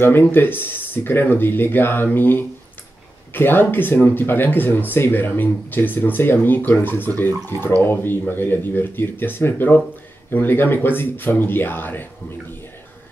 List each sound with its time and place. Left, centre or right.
0.0 s speech: left